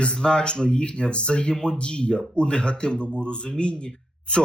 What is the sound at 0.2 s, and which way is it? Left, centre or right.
A man's voice, left.